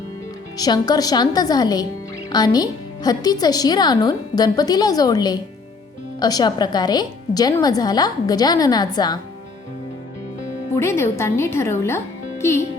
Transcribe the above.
शंकर शांत झाले आणि हत्तीचं शिर आणून गणपतीला जोडले. अशा प्रकारे जन्म झाला गजाननाचा. पुढे देवतांनी ठरवलं की.